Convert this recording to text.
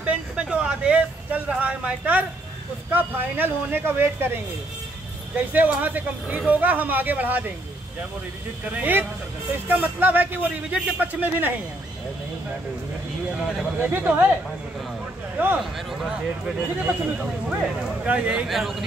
Bench में जो आदेश चल रहा है मैटर, उसका फाइनल होने का वेट करेंगे। जैसे वहाँ से कंप्लीट होगा हम आगे बढ़ा देंगे। जब वो रिविजिट करेंगे। ठीक, तो इसका मतलब है कि वो रिविजिट के पक्ष में भी नहीं है, ये भी तो है। क्यों के पक्ष में तो नहीं हुए? उनका यही।